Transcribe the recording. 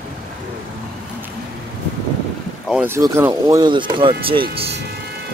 I want to see what kind of oil this car takes.